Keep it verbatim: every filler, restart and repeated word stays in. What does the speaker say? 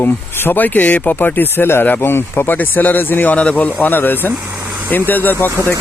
সবাইকে property seller এবং property সেলারের যিনি অনারেবল অনার রয়েছেন ইমতিয়াজ ভাইয়ের পক্ষ থেকে।